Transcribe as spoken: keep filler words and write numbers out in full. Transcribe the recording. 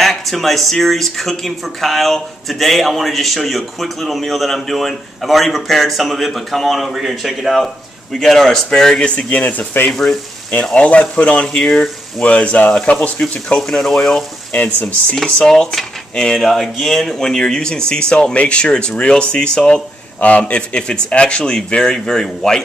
Back to my series, Cooking for Kyle. Today I want to just show you a quick little meal that I'm doing. I've already prepared some of it, but come on over here and check it out. We got our asparagus again, it's a favorite. And all I put on here was uh, a couple scoops of coconut oil and some sea salt. And uh, again, when you're using sea salt, make sure it's real sea salt. Um, if, if it's actually very, very white